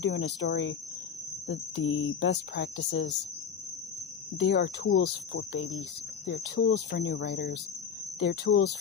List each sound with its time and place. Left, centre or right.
0.0 s speech: left
4.4 s speech: left